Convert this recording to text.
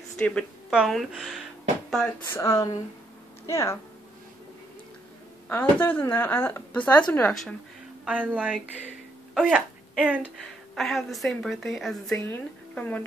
Stupid phone. But, yeah. Other than that, besides One Direction, I like, oh yeah, and I have the same birthday as Zayn from One.